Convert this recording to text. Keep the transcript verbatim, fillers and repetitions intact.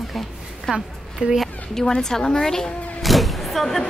Okay, come. Cause we ha- do you want to tell them already? So the